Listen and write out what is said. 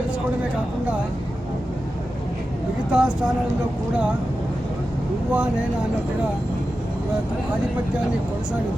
తెలుసుకోవడమే కాకుండా మిగతా స్థానాల్లో కూడా నువ్వా నేనా అన్నట్టుగా ఆధిపత్యాన్ని.